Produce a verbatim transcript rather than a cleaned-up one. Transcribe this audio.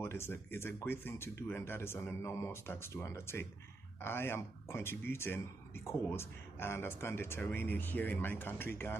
Is a, is a great thing to do, and that is an enormous task to undertake. I am contributing because I understand the terrain here in my country, Ghana.